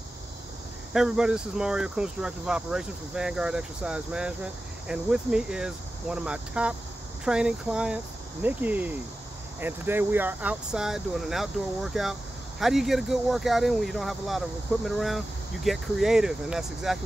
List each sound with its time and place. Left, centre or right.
0.9 s speech: centre